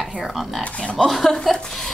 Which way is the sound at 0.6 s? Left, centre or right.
Left.